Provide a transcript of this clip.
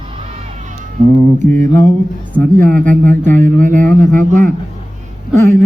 โอเค เราสัญญากันทางใจไว้แล้วนะครับว่า ได้